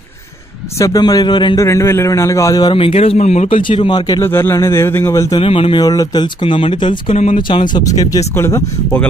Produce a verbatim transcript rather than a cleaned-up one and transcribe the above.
September ఇరవై రెండు రెండు వేల ఇరవై నాలుగు ఆదివారం. ఇంకే రోజు మనం ములకలచెరువు మార్కెట్లో ధరలు అనేది ఏ విధంగా వెళ్తున్నాయి మనం ఎవరిలో తెలుసుకుందామండి. తెలుసుకునే ముందు ఛానల్ సబ్స్క్రైబ్ చేసుకోలేదా ఒక.